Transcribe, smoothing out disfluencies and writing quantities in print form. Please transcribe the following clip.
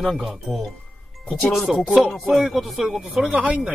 なんかこう、心のそういうこと、そういうこと。それが入んない。